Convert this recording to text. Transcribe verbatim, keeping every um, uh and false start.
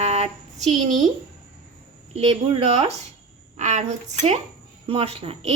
চিনি, লেবুর রস আর হচ্ছে মশলা।